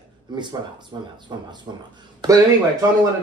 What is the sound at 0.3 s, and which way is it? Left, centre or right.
Speech, centre.